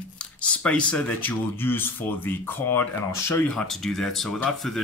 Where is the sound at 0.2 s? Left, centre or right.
Centre.